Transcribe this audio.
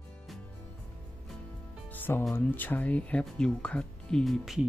สอนใช้แอป YouCut EP.